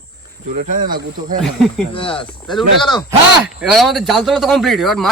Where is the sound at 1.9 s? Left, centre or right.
Centre.